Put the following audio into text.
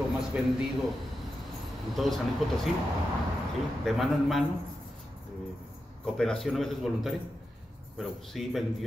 Más vendido en todo San Luis Potosí, ¿sí? De mano en mano, de cooperación a veces voluntaria, pero sí vendió.